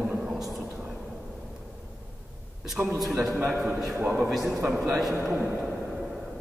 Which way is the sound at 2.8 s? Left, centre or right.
Centre.